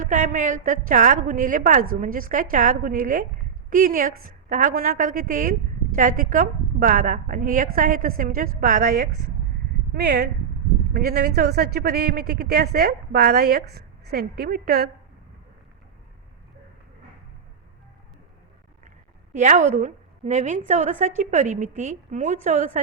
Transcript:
काय मिळेल? तर 4 गुणिले बाजू म्हणजेच काय 4 गुणिले 3x. तर हा गुणाकार किती येईल? 4 तिकम 12 आणि हे x आहे तसे म्हणजेच 12x मिळेल. म्हणजे नवीन चौरसाची परिमिती किती असेल? 12x centimetre. यावरून नवीन चौरसाची परिमिती मूळ चौरसाची.